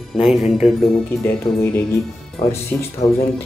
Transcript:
900 लोगों की डेथ हो गई रहेगी और 6,000।